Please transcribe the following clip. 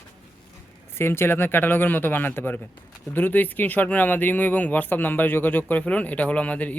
Same চাইলে আপনার ক্যাটালগের মতো বানাতে পারবেন। তো দ্রুত স্ক্রিনশট মেরে আমাদের ইমো এবং হোয়াটসঅ্যাপ নাম্বারে যোগাযোগ করে ফেলুন। এটা হলো আমাদের।